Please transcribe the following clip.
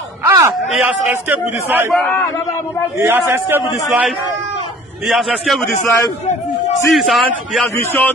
Ah, he has escaped with his life. He has escaped with his life. He has escaped with his life. See his hand. He has been shot.